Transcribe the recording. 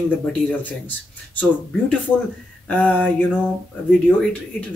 The material things. So beautiful, video. It.